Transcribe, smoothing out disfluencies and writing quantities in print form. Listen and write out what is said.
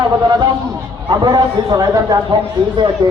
วัฒนธรรมอำเภอราศีสไลด์ท่านอาจารย์พงศรีเสเจ